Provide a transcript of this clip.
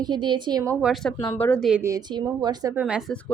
লিখে দিয়েছি, imo WhatsApp নম্বরও দিয়ে দিয়েছি। ইমো হোয়াটসঅ্যাপে মেসেজ।